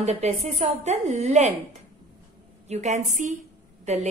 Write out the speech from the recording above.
On the basis of the length, you can see the